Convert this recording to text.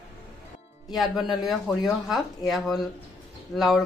ইয়াত বনালোঁ সৰিয়হ শাক, এয়া হ'ল লাওৰ।